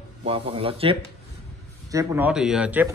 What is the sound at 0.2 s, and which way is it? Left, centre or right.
Speech, centre.